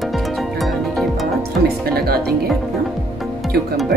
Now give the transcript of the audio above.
Ketchup लगाने के बाद हम इसमें लगा देंगे अपना क्यूकम्बर।